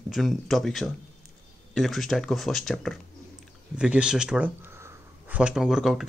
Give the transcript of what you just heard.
जुन topic छ इलेक्ट्रोस्ट्याटको first chapter Vikesh श्रेष्ठबाट, फर्स्टमा workout.